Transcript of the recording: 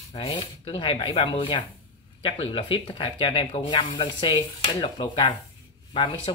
Đấy, cứng 27 30 nha. Chất liệu là phíp, thích hợp cho anh em câu ngâm lân xe, đánh lục đầu cần. 3m60.